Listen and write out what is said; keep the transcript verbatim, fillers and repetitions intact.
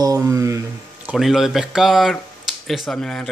Con, con hilo de pescar. Esta también la.